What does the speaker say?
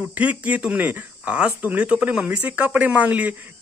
ठीक किए तुमने, आज तुमने तो अपनी मम्मी से कपड़े मांग लिए।